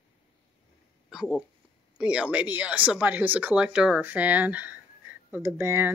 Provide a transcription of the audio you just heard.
Who will, you know, maybe somebody who's a collector or a fan of the band.